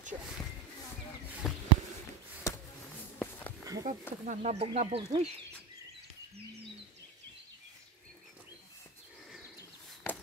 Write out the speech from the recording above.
Ну-ка, на bok rzuć.